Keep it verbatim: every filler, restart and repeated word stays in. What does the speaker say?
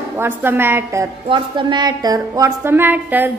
What's the matter? What's the matter? What's the matter?